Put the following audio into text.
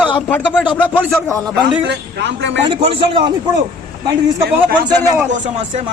పట్టుకపోయేటప్పుడు police వాళ్ళు కావాలా? బండి పోలీసు వాళ్ళు కావాలి. ఇప్పుడు బండి తీసుకపోగా పోలీసు వాళ్ళు కావాలి. కోసం వస్తే.